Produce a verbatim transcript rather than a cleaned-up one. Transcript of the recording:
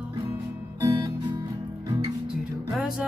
Düdo.